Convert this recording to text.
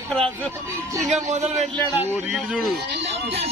రాజు ఇంకా మొదలు పెట్టలేడు. ఓ రీల్ చూడు.